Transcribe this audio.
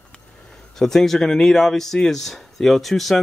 So things you're going to need obviously is the O2 sensor.